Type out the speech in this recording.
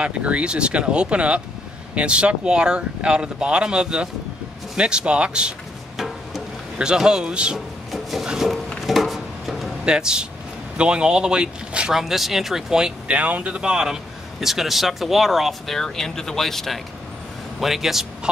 Degrees, it's going to open up and suck water out of the bottom of the mixbox. There's a hose that's going all the way from this entry point down to the bottom. It's going to suck the water off of there into the waste tank. When it gets